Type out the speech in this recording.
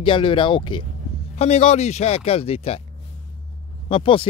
Egyelőre oké. Ha még Ali is elkezdi, te. Ma poszi.